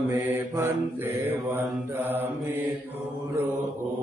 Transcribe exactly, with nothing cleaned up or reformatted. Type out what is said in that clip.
เมพันเตวันทามิทุโร